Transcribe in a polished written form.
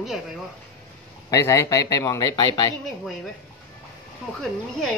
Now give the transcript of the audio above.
เรียกไปวะ ไปไส ไปหม่องใด ไป ยิงในห้วยไหม เมื่อคืนมีเหี้ย